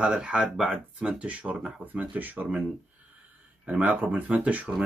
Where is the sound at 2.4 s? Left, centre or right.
Centre.